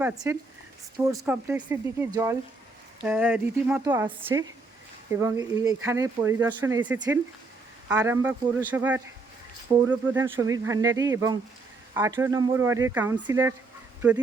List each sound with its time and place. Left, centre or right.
0.0 s speech: centre